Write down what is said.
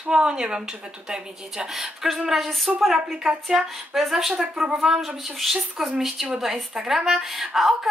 Tło, nie wiem, czy wy tutaj widzicie. W każdym razie super aplikacja, bo ja zawsze tak próbowałam, żeby się wszystko zmieściło do Instagrama, a